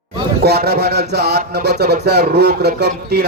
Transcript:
Quarter फायनलचा 8 नंबरचा बक्षीस, रोख रक्कम 3.